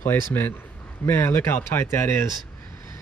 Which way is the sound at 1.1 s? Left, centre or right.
Left.